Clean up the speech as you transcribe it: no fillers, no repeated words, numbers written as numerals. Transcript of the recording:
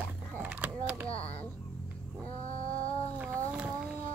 Hello các bạn.